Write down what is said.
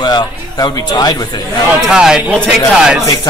Well, that would be tied with it. Oh, tied. We'll take ties. Take